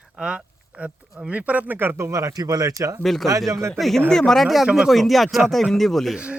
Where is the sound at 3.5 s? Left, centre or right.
Right.